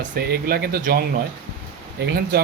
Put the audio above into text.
আছে, এগুলা কিন্তু জং নয়, এগুলো জং।